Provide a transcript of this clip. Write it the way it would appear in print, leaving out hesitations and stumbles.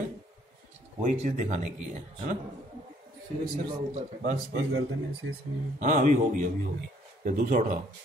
वही चीज दिखाने की है ना? बस बस गर्दन ऐसे ऐसे। हाँ अभी होगी, अभी होगी। तो दूसरा उठाओ।